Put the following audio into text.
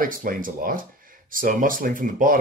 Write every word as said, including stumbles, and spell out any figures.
Explains a lot. So muscling from the bottom.